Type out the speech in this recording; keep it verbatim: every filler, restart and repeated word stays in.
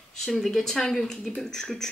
Şimdi geçen günkü gibi üçlü üçlü.